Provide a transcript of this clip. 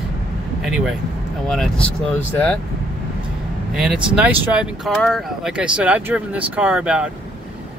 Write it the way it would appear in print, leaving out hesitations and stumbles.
Anyway, I want to disclose that. And it's a nice driving car. Like I said, I've driven this car about